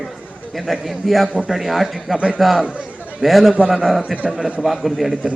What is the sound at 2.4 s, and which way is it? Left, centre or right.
A man's voice, centre.